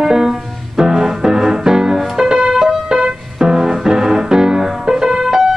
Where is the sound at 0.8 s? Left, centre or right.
Centre.